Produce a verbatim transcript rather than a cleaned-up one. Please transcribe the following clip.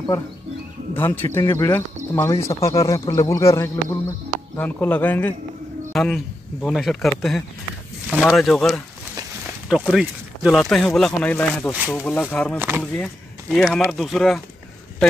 पर धान छीटेंगे बीड़ा, तो मामी जी सफा कर रहे हैं, पूरा लेबुल कर रहे हैं कि लेबुल में धान को लगाएंगे। धान बोना स्टार्ट करते हैं। हमारा जोगड़ टोकरी जो लाते हैं बोला को नहीं लाए हैं दोस्तों, बोला घर में भूल गए। ये हमारा दूसरा।